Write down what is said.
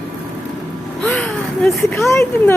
Nasıl kaydın?